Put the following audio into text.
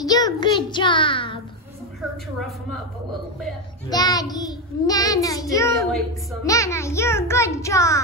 You're good job. Doesn't hurt to rough them up a little bit. Yeah. Daddy, Nana, you're good job.